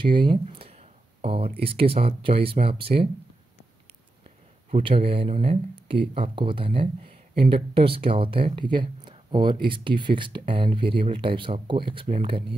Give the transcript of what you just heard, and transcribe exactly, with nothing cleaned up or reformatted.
गई हैं। और इसके साथ चॉइस में आपसे पूछा गया है इन्होंने कि आपको बताना है इंडक्टर्स क्या होता है, ठीक है, और इसकी fixed and variable types आपको एक्सप्लेन करनी है।